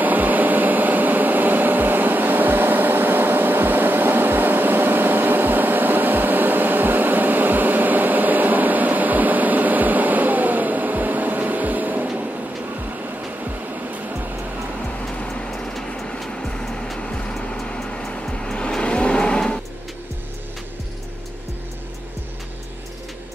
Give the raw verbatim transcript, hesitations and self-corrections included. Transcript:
(no speech)